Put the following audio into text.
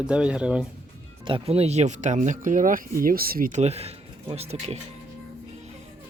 9 гривень. Так, вони є в темних кольорах і є в світлих. Ось таких.